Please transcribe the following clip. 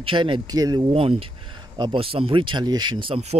China had clearly warned about some retaliation, some form.